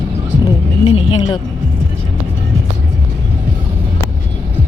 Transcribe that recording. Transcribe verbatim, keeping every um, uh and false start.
โอ้นี่นี่แห้งเลิก